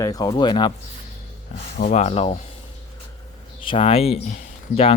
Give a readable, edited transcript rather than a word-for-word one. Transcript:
เขาด้วยนะครับ เพราะว่าเรา ใช้ ยาง